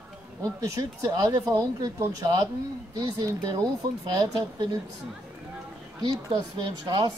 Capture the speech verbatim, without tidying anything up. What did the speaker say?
Und beschütze alle vor Unglück und Schaden, die sie in Beruf und Freizeit benützen. Gib, dass wir im Straßen